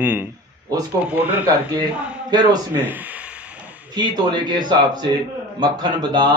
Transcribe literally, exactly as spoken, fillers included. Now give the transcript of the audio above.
उसको पाउडर करके फिर उसमें फी तोले के हिसाब से मक्खन, बादाम।